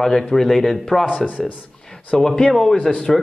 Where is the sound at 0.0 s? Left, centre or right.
Centre.